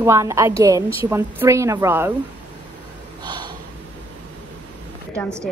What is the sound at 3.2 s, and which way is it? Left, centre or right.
Snort, centre.